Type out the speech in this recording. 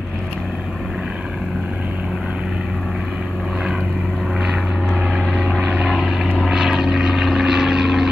(no speech)